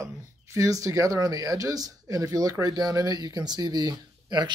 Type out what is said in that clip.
fused together on the edges. And if you look right down in it, you can see the actual